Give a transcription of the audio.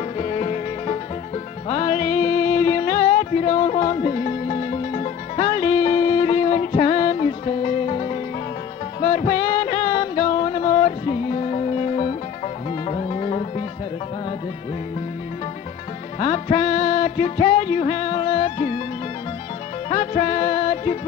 I'll leave you now if you don't want me. I'll leave you any time you stay. But when I'm gone, I'm going to see you. You won't be satisfied that way. I've tried to tell you how I loved you. I've tried to.